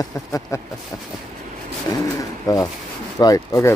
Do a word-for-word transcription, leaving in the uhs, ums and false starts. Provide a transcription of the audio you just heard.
uh, right, okay.